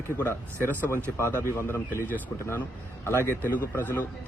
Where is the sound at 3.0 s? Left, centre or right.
Left.